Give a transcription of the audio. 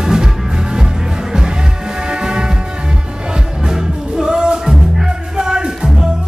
Everybody!